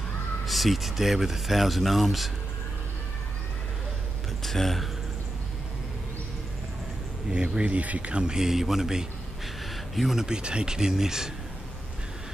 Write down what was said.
Seated there with 1,000 arms. But yeah, really, if you come here, you want to be taking in this.